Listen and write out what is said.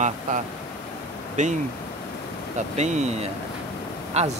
Tá bem azul.